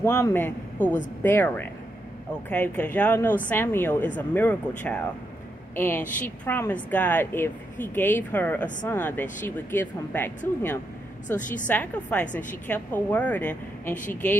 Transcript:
Woman who was barren, okay, because y'all know Samuel is a miracle child. And she promised God if he gave her a son that she would give him back to him. So she sacrificed and she kept her word, and she gave.